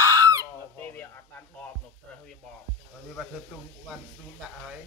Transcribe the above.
ទេវាអត់បានបបនោះត្រូវវាបប នេះបាទធ្វើទុំបានទូដាក់ហើយ។